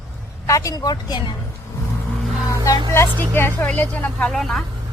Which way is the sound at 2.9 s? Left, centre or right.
Left.